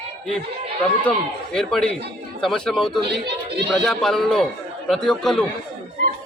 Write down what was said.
ఈ ప్రభుత్వం ఏర్పడి సంవత్సరం అవుతుంది. ఈ ప్రజాపాలనలో ప్రతి ఒక్కరు.